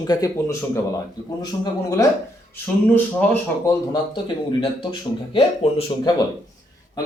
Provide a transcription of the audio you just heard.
সংখ্যাকে পূর্ণ সংখ্যা বলা হয়। পূর্ণ সংখ্যা কোনগুলো? শূন্য সহ সকল ধনাত্মক এবং ঋণাত্মক সংখ্যাকে পূর্ণ সংখ্যা বলে।